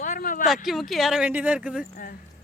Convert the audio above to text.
தக்கி முக்கி ஏற வேண்டியதாக இருக்குது.